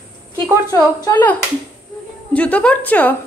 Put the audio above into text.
কি করছো? চলো, জুতো পরছো?